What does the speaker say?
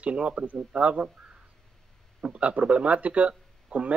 Que não apresentavam a problemática.